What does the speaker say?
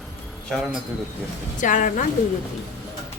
4 আনা 2 রত্তি আছে। 4 আনা 2 রতি।